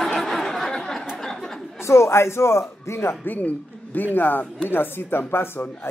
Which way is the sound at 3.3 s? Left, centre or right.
Left.